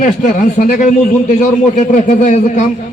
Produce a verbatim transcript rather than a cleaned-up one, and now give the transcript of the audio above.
Plaster आणि संध्याकाळी मोजून त्याच्यावर मोठ्या ट्रका जायचं काम.